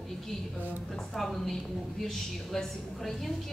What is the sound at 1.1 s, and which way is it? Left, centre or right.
A woman's voice, centre.